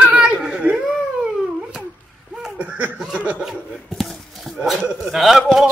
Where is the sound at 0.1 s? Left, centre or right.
Centre.